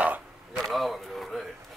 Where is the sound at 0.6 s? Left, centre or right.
Centre.